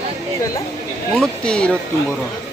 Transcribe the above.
329 ரூபா.